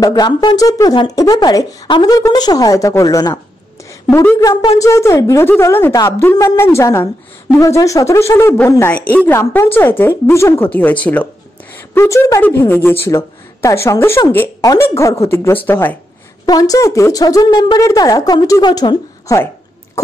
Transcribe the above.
বা গ্রাম পঞ্চায়েত প্রধান এ ব্যাপারে আমাদের কোনো সহায়তা করল না। বড়ুই গ্রাম পঞ্চায়েতের বিরোধী দলনেতা আব্দুল মান্নান জানান, 2017 সালের বন্যায় এই গ্রাম পঞ্চায়েতে ভীষণ ক্ষতি হয়েছিল। প্রচুর বাড়ি ভেঙে গিয়েছিল, তার সঙ্গে সঙ্গে অনেক ঘর ক্ষতিগ্রস্ত হয়। পঞ্চায়েতে 6 জন মেম্বারের দ্বারা কমিটি গঠন হয়।